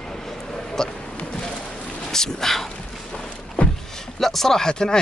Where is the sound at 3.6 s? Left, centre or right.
Left.